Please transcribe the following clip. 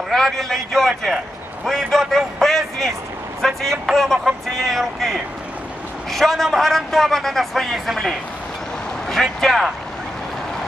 Правильно йдете. Ви йдете в безвість за цим помахом цієї руки. Що нам гарантовано на своїй землі? Життя.